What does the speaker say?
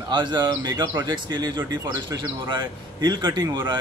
आज mega projects के लिए जो डिफॉरेस्टेशन हो रहा है, हिल कटिंग हो रहा है।